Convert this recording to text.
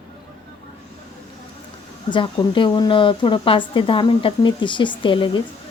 झाकून ठेवून थोडं 5 ते 10 मिनटात मेथी शिजते लगेच.